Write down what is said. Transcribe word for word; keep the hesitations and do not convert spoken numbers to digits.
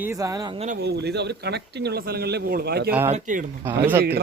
ഈ സാധനം അങ്ങനെ പോകൂല. ഇത് അവർ കണക്റ്റിംഗ് ഉള്ള സ്ഥലങ്ങളിലേ പോകുള്ളൂ. ബാക്കി അവർ കണക്ട് ചെയ്യണം. അത് സത്യം.